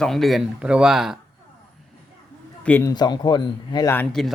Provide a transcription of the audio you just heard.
2 เดือน เพราะว่า กินสองคนให้หลานกิน